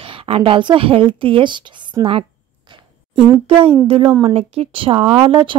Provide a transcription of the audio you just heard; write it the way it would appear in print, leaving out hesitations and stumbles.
And also healthiest snack. ఇంకా ఇందులో మనకి చాలా.